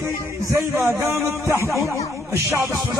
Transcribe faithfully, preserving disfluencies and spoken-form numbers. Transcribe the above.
زي ما قامت تحكم الشعب السوداني.